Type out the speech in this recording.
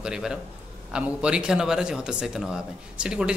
କରିବାର, ଆମକୁ ପରୀକ୍ଷା ନେବାର ଯେ ହତୋତ୍ସାହିତ ନ ହେବା ପାଇଁ। ସେଠି ଗୋଟେ।